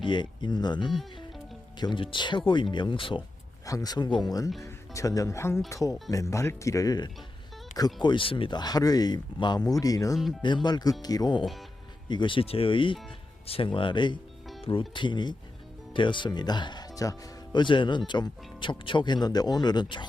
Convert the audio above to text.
있는 경주 최고의 명소 황성공원 천연 황토 맨발길을 걷고 있습니다. 하루의 마무리는 맨발 걷기로 이것이 제의 생활의 루틴이 되었습니다. 자, 어제는 좀 촉촉했는데 오늘은